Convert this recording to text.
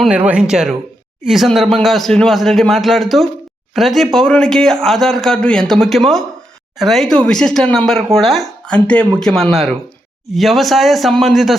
నిర్వహించారు. ఈ సందర్భంగా శ్రీనివాసరెడ్డి మాట్లాడుతూ ప్రతి పౌరునికి ఆధార్ కార్డు ఎంత ముఖ్యమో రైతు విశిష్ట నంబర్ కూడా అంతే ముఖ్యమన్నారు. వ్యవసాయ సంబంధిత.